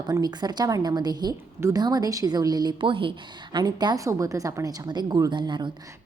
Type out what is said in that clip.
आपण मिक्सरच्या भांड्यामध्ये हे दुधामध्ये शिजवलेले पोहे आणि त्यासोबतच आपण याच्यामध्ये गूळ घालणार आहोत.